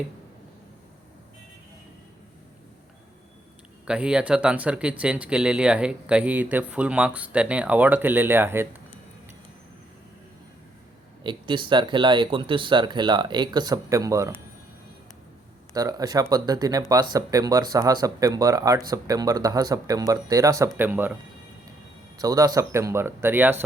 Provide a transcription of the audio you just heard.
काही याच्यात आन्सर की चेंज केलेली आहे, काही इथे फुल मार्क्स त्याने अवॉर्ड केलेले आहेत. 31 तारखेला, 29 तारखेला, 1 सप्टेंबर. तर अशा पद्धतीने 5 September, 6 September, 8 September, 10 September, 13 September, 14 September. तर या.